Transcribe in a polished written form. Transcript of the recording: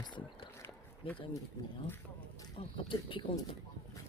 있습니다. 매점이 있네요. 갑자기 비가 온다.